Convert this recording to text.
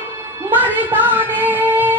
मर्दाने।